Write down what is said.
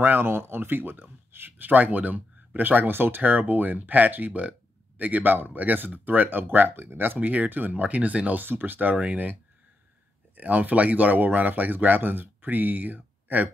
Around on the feet with them, striking with them. But their striking was so terrible and patchy, but they get by with them. I guess it's the threat of grappling, and that's going to be here too. And Martinez ain't no super stud or anything. I don't feel like he's all that well around. I feel like his grappling's pretty, have